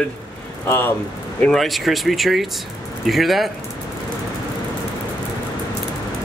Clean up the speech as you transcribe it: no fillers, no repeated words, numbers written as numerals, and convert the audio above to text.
In Rice Krispie Treats. You hear that?